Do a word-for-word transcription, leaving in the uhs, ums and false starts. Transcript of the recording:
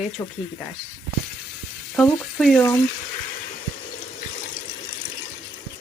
Çok iyi gider. Tavuk suyum.